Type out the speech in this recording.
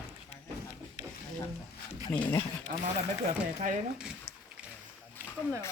นี่นะคะ เอามาแบบไม่เผื่อแผ่ใครเลยเนาะ ก้มหน่อยวะ